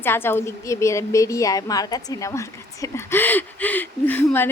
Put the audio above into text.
যা যা ওদিক দিয়ে বেরিয়ে আয়, মার কাছে না, মার কাছে না। মানে।